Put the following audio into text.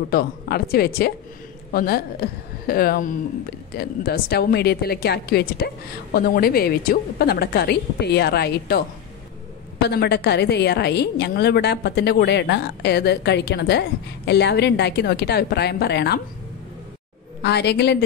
കേട്ടോ. അടച്ച് വെച്ച് ഒന്ന് എന്താ സ്റ്റൗ മീഡിയത്തിലേക്ക് ആക്കി വെച്ചിട്ട് ഒന്നും കൂടി വേവിച്ചു. ഇപ്പം നമ്മുടെ കറി തയ്യാറായി കേട്ടോ. ഇപ്പം നമ്മുടെ കറി തയ്യാറായി. ഞങ്ങളിവിടെ അപ്പത്തിന്റെ കൂടെയാണ് ഇത് കഴിക്കണത്. എല്ലാവരും ഉണ്ടാക്കി നോക്കിയിട്ട് അഭിപ്രായം പറയണം. ആരെങ്കിലും എന്റെ